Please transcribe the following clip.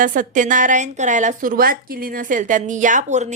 सत्यनारायण करायला सुरुवात केली नसेल त्यांनी या पौर्णिमेला.